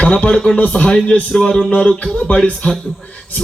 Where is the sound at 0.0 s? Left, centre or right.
Left.